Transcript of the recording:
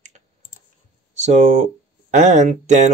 So, and then